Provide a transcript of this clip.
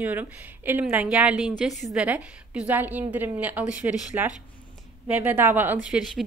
Elimden geldiğince sizlere güzel indirimli alışverişler ve bedava alışveriş.